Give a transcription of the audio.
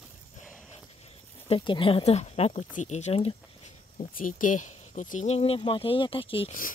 Tôi chỉ nào tôi ba cụ chị rồi như cụ chị chê cụ chị nhưng nè mò thế nha ta kỳ.